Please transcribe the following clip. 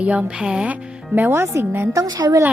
ยอมแพ้ แม้ว่าสิ่งนั้นต้องใช้เวลา